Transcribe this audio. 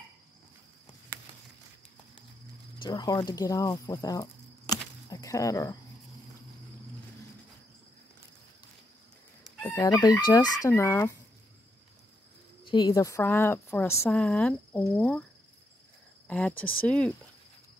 They're hard to get off without a cutter. But that'll be just enough to either fry up for a side or add to soup.